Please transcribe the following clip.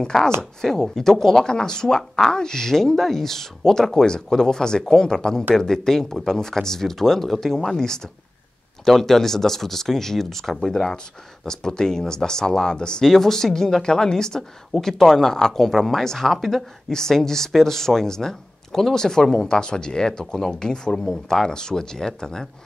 Em casa? Ferrou. Então coloca na sua agenda isso. Outra coisa, quando eu vou fazer compra, para não perder tempo e para não ficar desvirtuando, eu tenho uma lista. Então eu tenho a lista das frutas que eu ingiro, dos carboidratos, das proteínas, das saladas. E aí eu vou seguindo aquela lista, o que torna a compra mais rápida e sem dispersões, né? Quando você for montar a sua dieta, ou quando alguém for montar a sua dieta, né?